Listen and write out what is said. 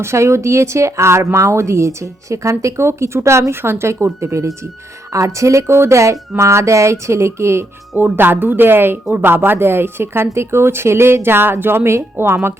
মশাইও দিয়েছে আর মাও দিয়েছে, সেখান থেকেও কিছুটা আমি সঞ্চয় করতে পেরেছি। আর ছেলেকেও দেয়, মা দেয় ছেলেকে, ওর দাদু দেয়, ওর বাবা দেয়, সেখান থেকেও ছেলে যা জমে ও আমাকে।